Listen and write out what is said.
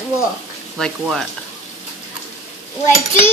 Look. Like what? Like, do